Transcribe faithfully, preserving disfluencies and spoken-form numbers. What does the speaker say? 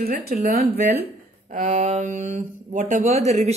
Children to learn well, um, whatever the revision.